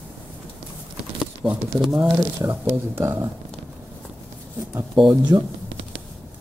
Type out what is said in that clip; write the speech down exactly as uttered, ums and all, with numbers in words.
Si può anche fermare, c'è l'apposita appoggio.